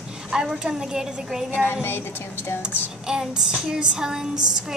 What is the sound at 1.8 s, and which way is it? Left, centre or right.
Speech, left.